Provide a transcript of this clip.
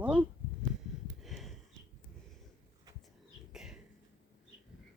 Так.